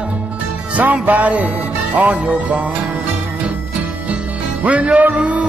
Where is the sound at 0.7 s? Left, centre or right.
Right.